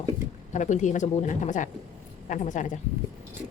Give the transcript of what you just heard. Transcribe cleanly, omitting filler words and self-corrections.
ถ้าแบบพื้นที่มันสมบูรณ์นะธรรมชาติตามธรรมชาตินะจ๊ะ